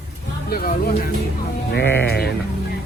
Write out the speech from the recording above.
เลือกเอารถนะ แน่